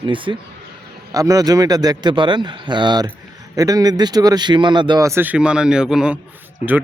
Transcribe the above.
নিছি। আপনারা জমিটা দেখতে পারেন। আর এটা নির্দিষ্ট করে সীমানা দেওয়া আছে, সীমানা নিয়ে কোনো।